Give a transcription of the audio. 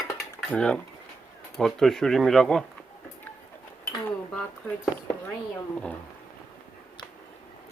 그냥 butter shrimp이라고? 응, buttered shrimp.